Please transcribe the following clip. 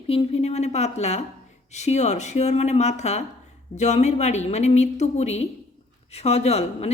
ফিনফিনে মানে পাতলা, শিয়র, শিয়র মানে মাথা, যমের বাড়ি মানে মৃত্যুপুরী, সজল মানে।